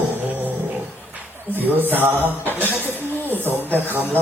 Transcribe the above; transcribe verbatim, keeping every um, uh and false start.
โอ้โห ผิวสา นะคะเจ้าพี่ สมแต่คำ